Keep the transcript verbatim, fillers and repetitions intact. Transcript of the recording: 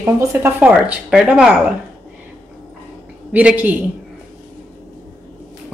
Como você tá forte, perto da bala. Vira aqui.